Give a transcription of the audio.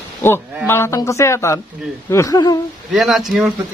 Oh, malah teng kesehatan. Nggih. Riyen ajenge mlebet.